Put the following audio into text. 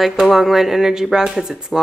Like the Longline Energy Bra because it's long.